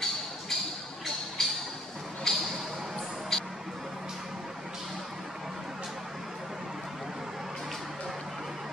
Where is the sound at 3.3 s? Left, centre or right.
Centre.